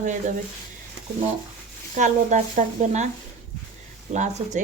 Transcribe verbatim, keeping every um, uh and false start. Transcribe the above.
হয়ে যাবে, কোনো কালো দাগ থাকবে না। প্লাস হচ্ছে।